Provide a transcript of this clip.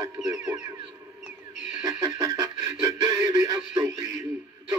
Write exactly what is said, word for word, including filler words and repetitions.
Back to their fortress. Today the Astrobeam.